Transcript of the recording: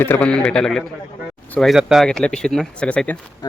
मित्र पण भेटायला लागलेत. सो गाईज, आत्ता घेतलं पिशवीतनं सगळं साहित्य.